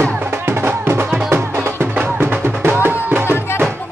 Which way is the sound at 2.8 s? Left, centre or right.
Right.